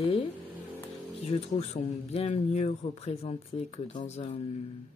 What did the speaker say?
Qui je trouve sont bien mieux représentés que dans un.